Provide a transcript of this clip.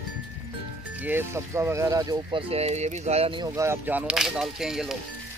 ये सब्ज़ा वगैरह जो ऊपर से है ये भी ज़ाया नहीं होगा, आप जानवरों को डालते हैं ये लोग।